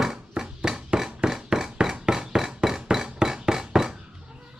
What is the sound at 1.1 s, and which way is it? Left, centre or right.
Hammer, right.